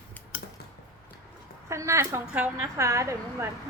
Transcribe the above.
ขนาดของเขานะคะ เดี๋ยวนุ่นวัด